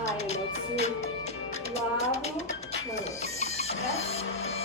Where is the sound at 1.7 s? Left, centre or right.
Right.